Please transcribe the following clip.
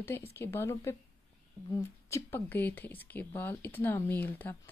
इसके बालों पे चिपक गए थे इसके बाल, इतना मेल था।